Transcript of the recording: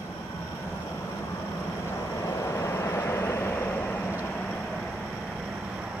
(no speech)